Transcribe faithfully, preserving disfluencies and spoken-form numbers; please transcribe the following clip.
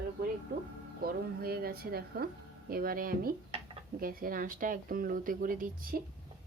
ভালো করে একটু গরম হয়ে গেছে দেখো। এবারে আমি গ্যাসের আঁচটা একদম লোতে করে দিচ্ছি।